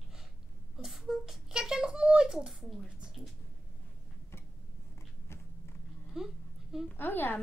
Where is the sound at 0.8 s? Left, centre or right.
Centre.